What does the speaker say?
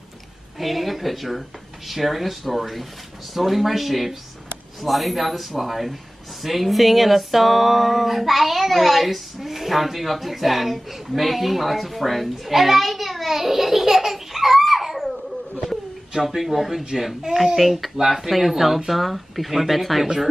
Painting a picture, sharing a story, sorting my shapes, sliding down the slide, singing a song, race, counting up to 10, making lots of friends, and jumping rope in gym. I think playing Zelda before bedtime was